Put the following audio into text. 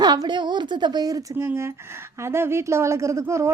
அப்படியே ஊர் சுத்த போயிருச்சுங்கங்க. அதான் வீட்டில் வளர்க்குறதுக்கும்.